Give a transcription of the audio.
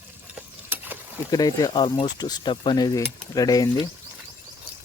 ఇక్కడైతే almost step అనేది ready అయింది.